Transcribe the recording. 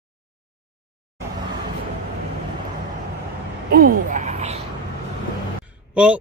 Ooh. Well,